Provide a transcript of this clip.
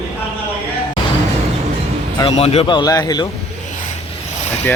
আৰু মন্দিৰৰ পৰা ওলাই আহিলোঁ এতিয়া।